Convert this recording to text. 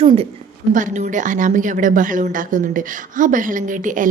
ഉണ്ട് പറഞ്ഞുകൊണ്ട് അനാമിക അവിടെ ബഹളം ഉണ്ടാക്കുന്നുണ്ട്. ആ ബഹളം കേട്ട്.